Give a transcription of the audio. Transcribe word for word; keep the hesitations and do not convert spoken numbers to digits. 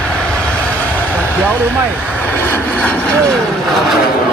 จะเขียวหรือไม่ โอ้